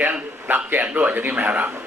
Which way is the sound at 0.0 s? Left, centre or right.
Right.